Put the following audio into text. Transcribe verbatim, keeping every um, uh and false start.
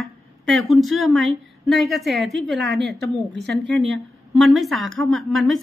แต่คุณเชื่อไหมในกระแสที่เวลาเนี่ยจมูกดิฉันแค่เนี้ยมันไม่สาเข้ามามันไม่